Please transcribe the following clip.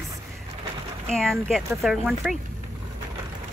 And get the third one free.